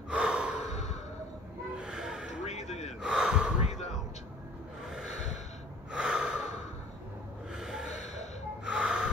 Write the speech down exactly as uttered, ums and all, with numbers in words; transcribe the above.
Breathe in, breathe out.